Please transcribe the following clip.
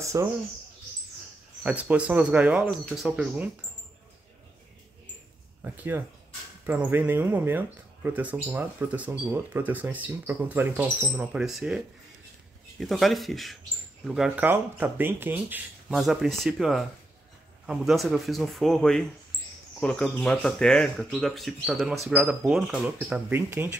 A disposição das gaiolas, o pessoal pergunta. Aqui, ó, pra não ver em nenhum momento, proteção de um lado, proteção do outro, proteção em cima, pra quando tu vai limpar um fundo não aparecer. E tocar ali ficha. Lugar calmo, tá bem quente, mas a princípio a mudança que eu fiz no forro aí, colocando manta térmica, tudo, a princípio tá dando uma segurada boa no calor, porque tá bem quente.